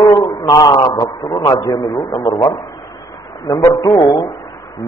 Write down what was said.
నా భక్తులు, నా జనులు, నెంబర్ 1. నెంబర్ 2.